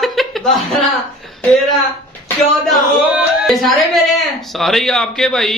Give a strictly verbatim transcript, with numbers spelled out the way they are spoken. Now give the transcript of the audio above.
बारह, तेरह, चौदह, ये सारे मेरे हैं। सारे ही आपके भाई।